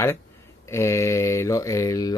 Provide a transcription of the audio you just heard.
¿Vale? El